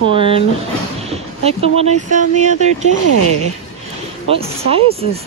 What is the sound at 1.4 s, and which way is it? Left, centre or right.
Speech, centre.